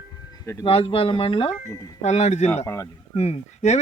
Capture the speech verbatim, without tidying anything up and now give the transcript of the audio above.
రెడ్డి. రాజుపాలెం మండలం, గుంటూరు. పల్నాడు జిల్లా. పల్నాడు జిల్లా. ఉమ్. ఏమి?